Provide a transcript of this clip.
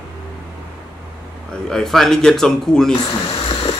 I finally get some coolness, man.